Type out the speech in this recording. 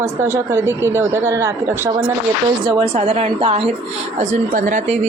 मस्त अशा खरेदी केल्या होत्या, कारण राखी रक्षाबंधन येतोय जवळ, साधारणतः आहेत अजून 15 ते 20.